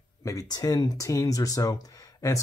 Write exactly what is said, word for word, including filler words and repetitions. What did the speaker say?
maybe ten teens or so. And so